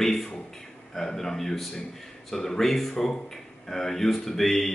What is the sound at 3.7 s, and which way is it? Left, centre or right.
Speech, centre.